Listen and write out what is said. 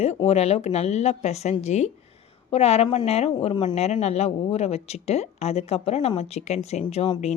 ஓரளவுக்கு நல்லா பிசைஞ்சி ஒரு அரை மணி நேரம் ஒரு மணி நேரம் நல்லா ஊற வச்சுட்டு அதுக்கப்புறம் நம்ம சிக்கன் செஞ்சோம்.